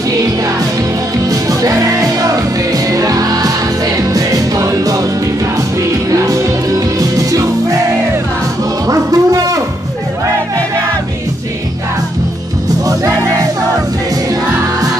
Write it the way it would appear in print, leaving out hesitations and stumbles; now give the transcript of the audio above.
Chica, te retorcerás entre polvos pica pica. Sufre bajo. ¡Más duro! Devuélveme a mi chica, o te retorcerás.